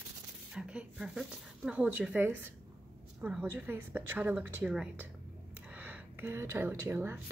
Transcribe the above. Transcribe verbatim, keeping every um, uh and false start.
Okay, perfect. I'm gonna hold your face. I'm gonna hold your face, but try to look to your right. Good. Try to look to your left.